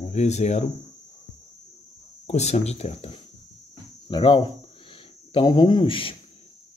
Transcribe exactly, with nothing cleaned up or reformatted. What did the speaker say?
V zero cosseno de θ. Legal? Então vamos.